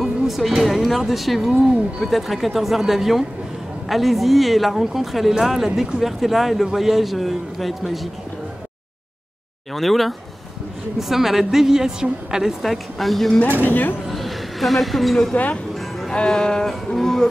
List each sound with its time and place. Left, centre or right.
0.0 s a sound: centre
0.7 s a man's voice: centre
9.8 s a man's voice: centre
12.6 s a man's voice: centre
13.7 s speech: left
14.0 s a sound: centre
15.3 s speech: left
16.1 s music: centre